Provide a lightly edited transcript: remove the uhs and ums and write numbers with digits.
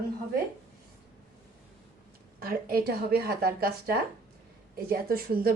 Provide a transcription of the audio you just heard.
হবে। আর এটা হবে হাতার কাজটা, এই যে এত সুন্দর।